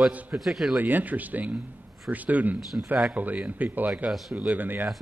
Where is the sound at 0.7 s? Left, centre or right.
Right.